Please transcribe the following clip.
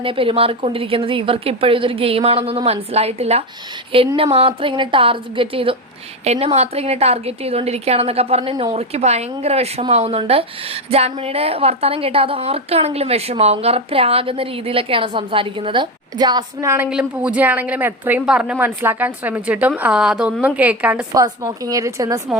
പെരുമാറിക്കൊണ്ടിരിക്കുന്നത്. ഇവർക്ക് ഇപ്പോഴും ഇതൊരു ഗെയിമാണെന്നൊന്നും മനസ്സിലായിട്ടില്ല. എന്നെ മാത്രം ഇങ്ങനെ ടാർഗറ്റ് ചെയ്തുകൊണ്ടിരിക്കുകയാണെന്നൊക്കെ പറഞ്ഞ് നോറയ്ക്ക് ഭയങ്കര വിഷമാവുന്നുണ്ട്. ജാൻമണിയുടെ വർത്താനം കേട്ടാൽ അത് ആർക്കാണെങ്കിലും വിഷമാവും. കാരണം പ്രാകുന്ന രീതിയിലൊക്കെയാണ് സംസാരിക്കുന്നത്. ജാസ്മിൻ ആണെങ്കിലും പൂജയാണെങ്കിലും എത്രയും പറഞ്ഞ് മനസ്സിലാക്കാൻ ശ്രമിച്ചിട്ടും അതൊന്നും കേൾക്കാണ്ട് സ്മോക്കിംഗ് ഏരിയ ചെന്ന്.